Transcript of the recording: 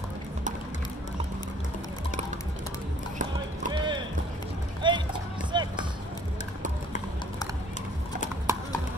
8-6.